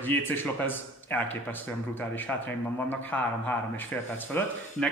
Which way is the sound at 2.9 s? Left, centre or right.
Centre.